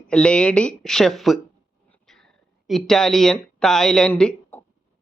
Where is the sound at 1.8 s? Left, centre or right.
Centre.